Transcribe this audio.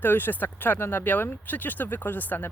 To już jest tak czarno na białym, przecież to wykorzystane.